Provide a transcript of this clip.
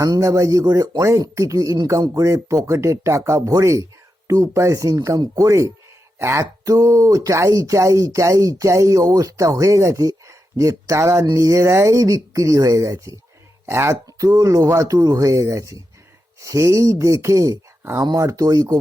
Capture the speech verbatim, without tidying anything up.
ধান্দাবাজি করে অনেক কিছু ইনকাম করে, পকেটে টাকা ভরে টু পয়সা ইনকাম করে এত চাই চাই চাই চাই অবস্থা হয়ে গেছে যে তারা নিজেরাই বিক্রি হয়ে গেছে, এত লোভাতুর হয়ে গেছে। সেই দেখে আমার তো ওই।